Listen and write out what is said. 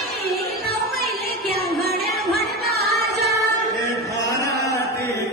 लौ मैले क्या भन्या।